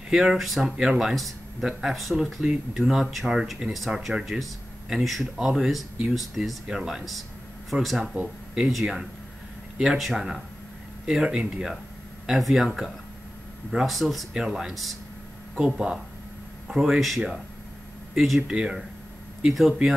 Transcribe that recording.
Here are some airlines that absolutely do not charge any surcharges, and you should always use these airlines. For example, Aegean, Air China, Air India, Avianca, Brussels Airlines, Copa, Croatia, Egypt Air, Ethiopian.